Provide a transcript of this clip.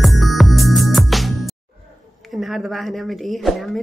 النهارده بقى هنعمل إيه؟ هنعمل.